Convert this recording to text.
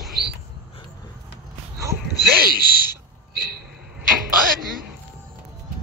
This.